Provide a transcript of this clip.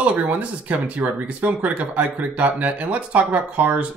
Hello everyone, this is Kevin T. Rodriguez, film critic of iCritic.net, and let's talk about Cars